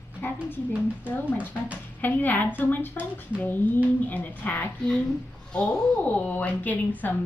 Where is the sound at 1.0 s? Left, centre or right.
Left.